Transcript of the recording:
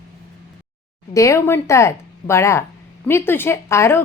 देव म्हणतात, बाळा, मी तुझे आरोग्य.